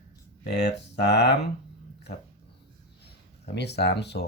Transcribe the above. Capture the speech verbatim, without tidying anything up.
แปดสามครับ มีสามสอง